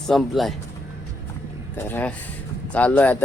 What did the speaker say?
संपलाय. तर चाललोय आता.